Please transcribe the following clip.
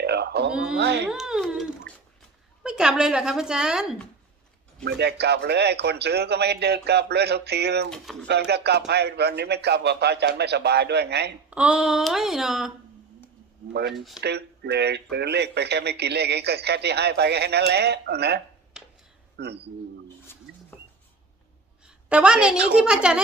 โอ้โห ไม่กลับเลยเหรอคะพระอาจารย์ ไม่ได้กลับเลย คนซื้อก็ไม่เดินกลับเลยทุกทีมันก็กลับให้วันนี้ไม่กลับกับพระอาจารย์ไม่สบายด้วยไง โอ้ยเนาะ มึนตึกเลยซื้อเลขไปแค่ไม่กี่เลขเองก็แค่ที่ให้ไปก็แค่นั้นแหละนะ แต่ว่าในนี้ที่พระอาจารย์